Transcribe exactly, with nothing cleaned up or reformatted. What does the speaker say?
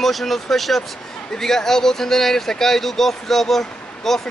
Motion those push-ups. If you got elbow tendonitis like I do, golfer's elbow, golfer.